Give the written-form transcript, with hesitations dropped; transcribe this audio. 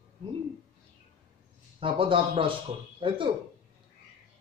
তারপর দাঁত ব্রাশ করো, তাই তো?